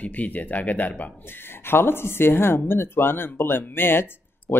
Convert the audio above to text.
PP دێت، ئاگادار بە. حاڵەتی سێهەم، من توانم بڵێم met و.